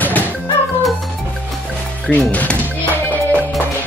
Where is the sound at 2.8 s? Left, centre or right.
Left.